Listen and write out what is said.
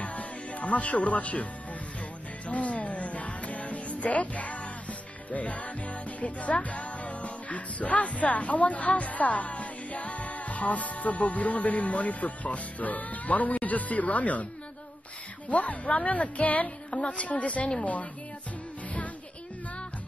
I'm not sure. What about you? Steak? Steak. Pizza? Pizza. Pasta. I want pasta. Pasta, but we don't have any money for pasta. Why don't we just eat ramen? What? Ramen again? I'm not taking this anymore.